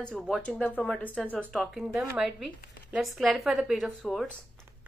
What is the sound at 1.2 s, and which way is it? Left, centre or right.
Speech, centre.